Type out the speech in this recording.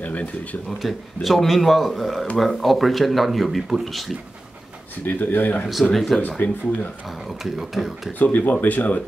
And ventilation. Okay. Then so meanwhile, when operation done, you'll be put to sleep. Sedated, yeah. Sedated, it's painful, yeah. Ah, okay. So before operation, I will